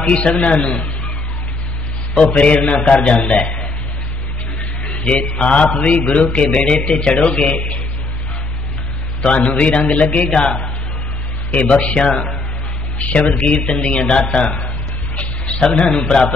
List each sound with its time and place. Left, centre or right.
0.1 s speech: left
2.1 s mantra: left
2.9 s speech: left
5.0 s mantra: left
6.4 s speech: left
9.6 s mantra: left
11.5 s speech: left
13.0 s mantra: left
13.4 s speech: left
15.1 s a sound: left
16.1 s speech: left